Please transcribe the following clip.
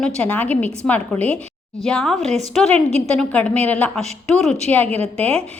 ಚೆನ್ನಾಗಿ ಮಿಕ್ಸ್ ಮಾಡ್ಕೊಳ್ಳಿ. ಯಾವ ರೆಸ್ಟೋರೆಂಟ್ಗಿಂತನೂ ಕಡಿಮೆ ಇರಲ್ಲ, ಅಷ್ಟು ರುಚಿಯಾಗಿರುತ್ತೆ.